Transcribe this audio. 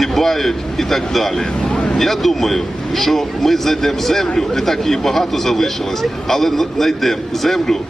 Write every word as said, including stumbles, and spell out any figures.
Їбають і так далі. Я думаю, що ми знайдемо землю, не так її багато залишилось, але знайдемо землю.